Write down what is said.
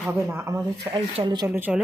হবে না আমাদের, এই চলো চলো চলো।